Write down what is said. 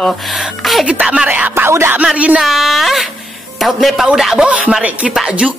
Ayo kita mare apa udah Marina. Tahu ne pa udah boh, mari kita.